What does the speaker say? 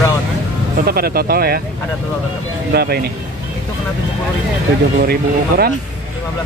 Tetap ada total ya? Ada total tetap. Berapa ini? Itu kena 70.000. 70.000 ukuran? 15.